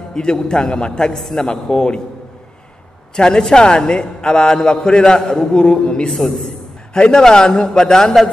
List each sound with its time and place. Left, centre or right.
0.1 s a man's voice: left
1.1 s a man's voice: centre
1.4 s a man's voice: left
3.2 s a man's voice: left
6.1 s a man's voice: centre
7.2 s a man's voice: left